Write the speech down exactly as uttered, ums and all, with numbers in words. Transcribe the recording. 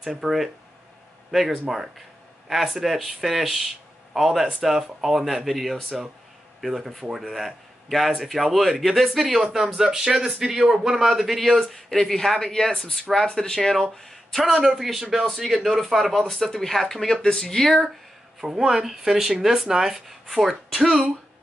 Temper it, Maker's Mark, acid etch, finish, all that stuff, all in that video. So be looking forward to that. Guys, if y'all would, give this video a thumbs up, share this video or one of my other videos, and if you haven't yet, subscribe to the channel, turn on the notification bell so you get notified of all the stuff that we have coming up this year. For one, finishing this knife. For two,